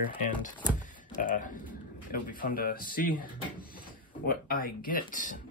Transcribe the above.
And it'll be fun to see what I get.